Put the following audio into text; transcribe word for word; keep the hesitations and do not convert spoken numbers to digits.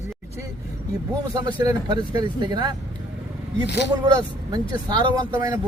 ఇచ్చి ఈ భూమి సమస్యలను పరిష్కరిస్తే గిన ఈ భూములు కూడా మంచి సారవంతమైన.